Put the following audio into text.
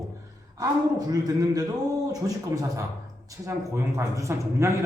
암으로 분류됐는데도 조직검사상 췌장 고형과 유두상 종양이라.